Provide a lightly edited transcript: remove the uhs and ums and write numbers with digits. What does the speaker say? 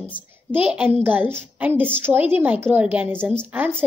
They engulf and destroy the microorganisms and